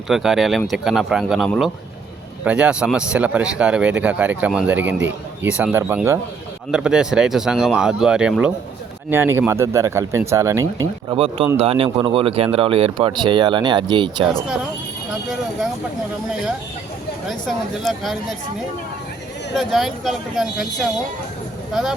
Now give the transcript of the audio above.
Collector కార్యాలయం తిక్కన ప్రాంగణంలో ప్రజా సమస్యల పరిష్కార వేదిక కార్యక్రమం జరిగింది. ఈ సందర్భంగా ఆంధ్రప్రదేశ్ రైతు సంఘం ఆధ్వర్యంలో ధాన్యానికి మద్దతు ధర కల్పించాలని, ప్రభుత్వం ధాన్యం కొనుగోలు కేంద్రాలు ఏర్పాటు చేయాలని అర్జీ ఇచ్చారు. నమస్కారం. నా పేరు గంగపట్నం రమణయ్య, రైతు సంఘం జిల్లా కార్యదర్శిని. ఇప్పుడే జాయింట్ కలెక్టర్ గారిని కలిసాము. దాదాపు.